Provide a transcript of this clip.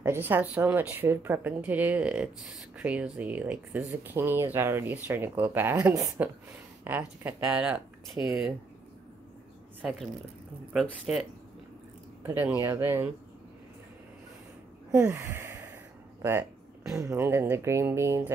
I just have so much food prepping to do. It's crazy. Like, the zucchini is already starting to go bad, so I have to cut that up too, so I could roast it, put it in the oven. But, and then the green beans,